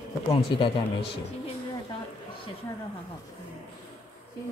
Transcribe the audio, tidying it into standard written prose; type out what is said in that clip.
忘记大家没写。今天真的都写出来都好好看。